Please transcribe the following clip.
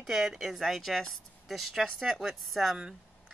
Did is I just distressed it with some